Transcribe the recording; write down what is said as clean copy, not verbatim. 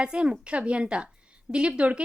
मुख्य अभियंता दिलीप दोडके.